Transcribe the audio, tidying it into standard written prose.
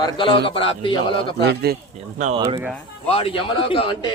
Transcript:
స్వర్గలోక ప్రాప్తి, యమలోక ప్రాప్తి. వాడు యమలోకం అంటే.